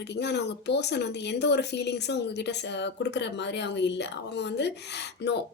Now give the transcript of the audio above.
இருக்கீங்க. ஆனால் உங்கள் பர்சன் வந்து எந்த ஒரு ஃபீலிங்ஸும் உங்ககிட்ட கொடுக்குற மாதிரி அவங்க இல்லை. அவங்க வந்து நோ.